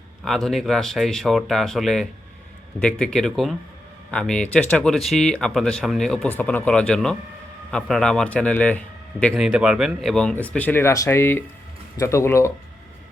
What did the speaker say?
আধুনিক রাজশাহী শহরটা আসলে দেখতে কীরকম আমি চেষ্টা করেছি আপনাদের সামনে উপস্থাপনা করার জন্য। আপনারা আমার চ্যানেলে দেখে নিতে পারবেন এবং স্পেশালি রাজশাহী যতগুলো।